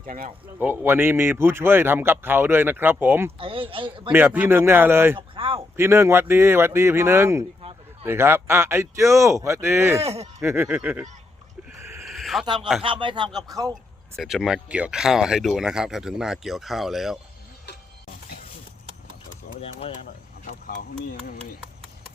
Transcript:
Channel. โอ้วันนี้มีผู้ช่วยทำกับเขาวด้วยนะครับผม ไอ้ เมียพี่หนึ่งแน่เลย กับข้าว พี่หนึ่งหวัดดีหวัดดีพี่หนึ่งนี่ครับอ่ะไอ้จูหวัดดี เขาทำกับข้าวไม่ทำกับเขา เดี๋ยวจะมาเกี่ยวข้าวให้ดูนะครับ ถ้าถึงหน้าเกี่ยวข้าวแล้ว ยังว่ายัง กับเขาเขามียังมี